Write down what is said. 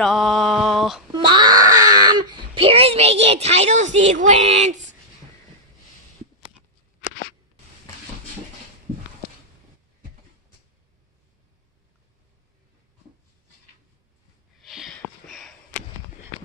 All. Mom! Perry's making a title sequence!